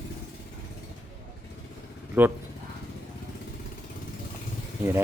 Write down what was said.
รถ นี่นะ